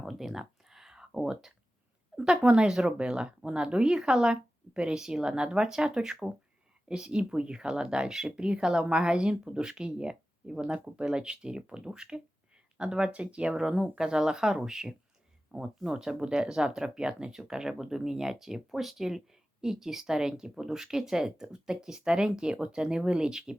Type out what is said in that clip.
Година. От. Ну, так вона й зробила. Вона доїхала, пересіла на двадцяточку і поїхала далі. Приїхала в магазин, подушки є. І вона купила 4 подушки на 20 євро. Ну, казала, хороші. От, ну, це буде завтра в п'ятницю, каже, буду міняти постіль. І ті старенькі подушки, це такі старенькі, оце невеличкі.